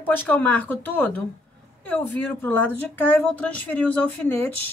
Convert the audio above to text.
Depois que eu marco tudo, eu viro pro lado de cá e vou transferir os alfinetes.